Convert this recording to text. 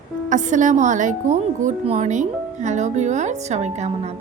আসসালামু আলাইকুম, good morning, hello viewers, সবাই কেমন আছেন?